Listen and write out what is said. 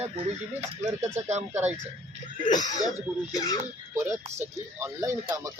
गुरुजींनीच क्लर्कचं काम करायचं, तिथल्याच गुरुजींनी परत सगळी ऑनलाईन कामं.